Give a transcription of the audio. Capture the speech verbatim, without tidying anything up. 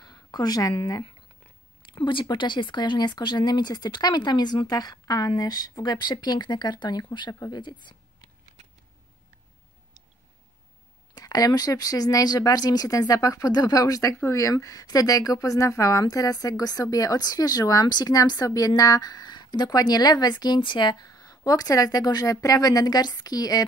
Korzenny. Budzi po czasie skojarzenia z korzennymi ciasteczkami. Tam jest w nutach anyż. W ogóle przepiękny kartonik, muszę powiedzieć. Ale muszę przyznać, że bardziej mi się ten zapach podobał, że tak powiem, wtedy jak go poznawałam. Teraz jak go sobie odświeżyłam, psiknęłam sobie na dokładnie lewe zgięcie łokcia, dlatego że prawe nadgarstki.